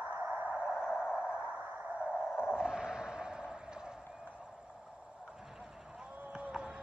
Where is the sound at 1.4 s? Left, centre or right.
Right.